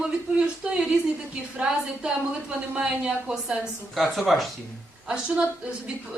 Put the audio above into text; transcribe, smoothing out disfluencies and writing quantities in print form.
Відповів, що є різні такі фрази, та молитва не має ніякого сенсу. A co váš syn? А що